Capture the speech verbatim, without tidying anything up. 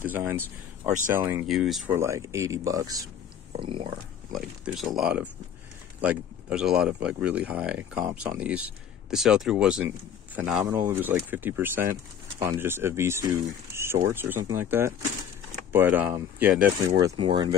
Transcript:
Designs are selling used for like eighty bucks or more. Like there's a lot of like there's a lot of like really high comps on these. The sell-through wasn't phenomenal. It was like fifty percent on just Evisu shorts or something like that. But um, yeah, definitely worth more investment.